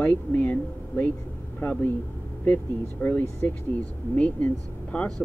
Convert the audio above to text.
White man, late probably 50s, early 60s, maintenance possible.